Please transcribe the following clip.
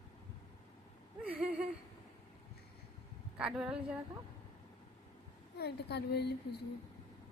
কাঠবেড়ালি যেরকম। হ্যাঁ, একটা কাঠবিড়ালি পুষবো।